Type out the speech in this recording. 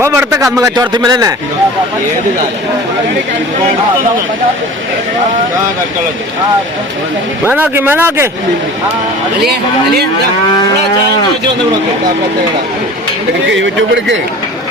അപ്പൊ ഇവിടുത്തെ കന്ന് കച്ചവടത്തിന്മേൽ തന്നെ. മേനോക്കി മേനോക്കി. യൂട്യൂബ് എടുക്ക്.